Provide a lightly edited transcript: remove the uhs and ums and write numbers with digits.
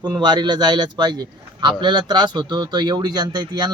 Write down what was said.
आपण वारीला जायलाच पाहिजे. आपल्याला त्रास होतो तर एवढी जनता येते यांना.